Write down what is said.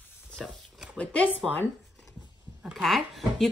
So with this one, okay, you